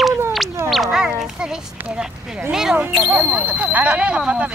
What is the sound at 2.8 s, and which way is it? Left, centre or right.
Speech, centre.